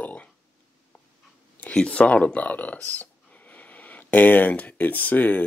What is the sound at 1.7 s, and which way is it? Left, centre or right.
Speech, left.